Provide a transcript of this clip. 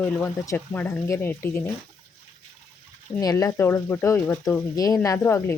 ಇಲ್ವೋ ಅಂತ ಚೆಕ್ ಮಾಡಿ ಹಾಗೇ ಇಟ್ಟಿದ್ದೀನಿ. ಇನ್ನೆಲ್ಲ ತೊಳೆದ್ಬಿಟ್ಟು ಇವತ್ತು ಏನಾದರೂ ಆಗಲಿ.